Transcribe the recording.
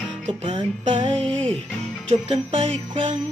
ก็ผ่านไป จบกันไปครั้ง